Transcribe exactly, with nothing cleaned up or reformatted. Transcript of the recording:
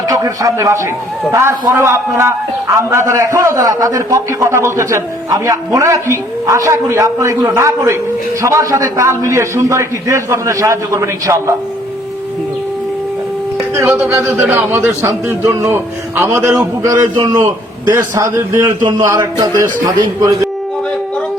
চোখের সামনে ভাসে। তারপরেও আপনারা, আমরা যারা এখনো যারা তাদের পক্ষে কথা বলতেছেন, আমি মনে রাখি, আশা করি আপনারা এগুলো না করে সবার সাথে তাল মিলিয়ে সুন্দর একটি দেশ গঠনে সাহায্য করবেন ইনশাআল্লাহ। ব্যক্তিগত কাজে যেটা আমাদের শান্তির জন্য, আমাদের উপকারের জন্য, দেশ স্বাধীনের জন্য আর একটা দেশ স্বাধীন করে।